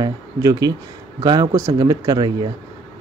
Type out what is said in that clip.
जो कि गायों को संक्रमित कर रही है।